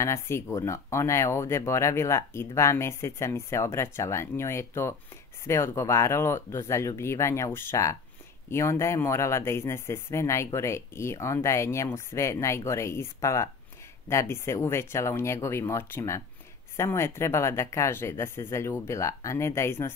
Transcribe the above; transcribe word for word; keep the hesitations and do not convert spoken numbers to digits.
Sigurno. Ona je ovde boravila i dva meseca mi se obraćala, njoj je to sve odgovaralo do zaljubljivanja u ša. I onda je morala da iznese sve najgore i onda je njemu sve najgore ispala da bi se uvećala u njegovim očima. Samo je trebala da kaže da se zaljubila, a ne da iznosi.